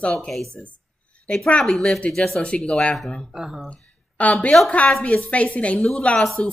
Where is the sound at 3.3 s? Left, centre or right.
Centre.